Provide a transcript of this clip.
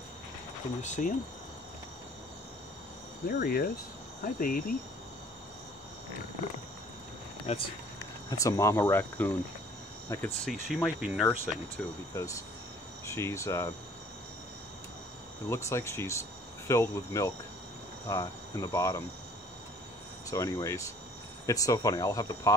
Can you see him? There he is. Hi, baby. That's a mama raccoon. I could see she might be nursing too, because she's it looks like she's filled with milk in the bottom. So anyways, it's so funny. I'll have the